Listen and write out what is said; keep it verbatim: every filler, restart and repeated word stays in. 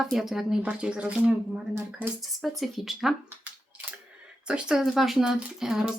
Ja to jak najbardziej zrozumiem, bo marynarka jest specyficzna. Coś, co jest ważne,